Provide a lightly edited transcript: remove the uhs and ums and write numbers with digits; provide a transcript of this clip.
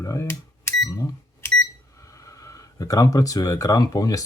Ну. Екран працює, екран повністю.